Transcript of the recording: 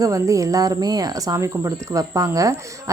வந்து எல்லாருமே சாமி கும்பிட்றதுக்கு வைப்பாங்க.